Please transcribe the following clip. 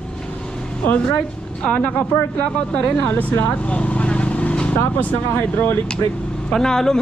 Alright, naka fork lockout na rin halos lahat. Tapos naka hydraulic brake. Panalo.